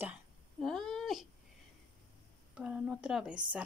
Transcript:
Ay, para no atravesar.